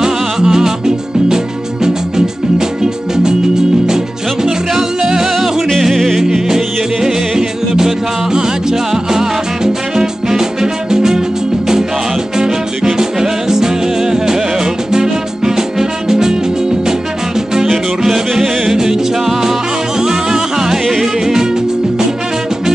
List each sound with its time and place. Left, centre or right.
0.0 s music: right
3.8 s music: centre
5.8 s music: centre
18.0 s music: centre
20.0 s music: right